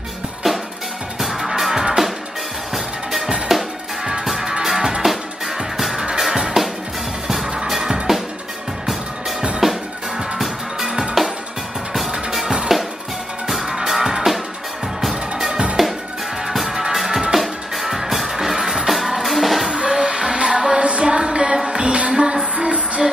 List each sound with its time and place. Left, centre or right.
1.2 s music: centre
8.1 s music: centre
9.6 s music: centre
11.2 s music: centre
12.7 s music: centre
15.3 s music: centre
19.7 s music: right
22.1 s music: right